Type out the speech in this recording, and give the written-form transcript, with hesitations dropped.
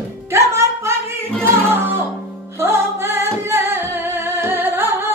Que mal paguito me diera.